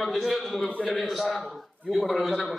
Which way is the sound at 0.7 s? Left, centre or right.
Left.